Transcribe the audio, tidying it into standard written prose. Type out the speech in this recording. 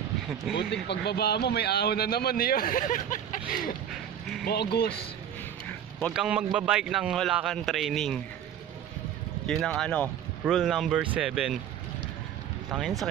Buting pagbaba mo, may ahon na naman niyo. Bogus. Huwag kang magbabike nang wala kang training. Yun ang ano, rule number 7. Tangin sa.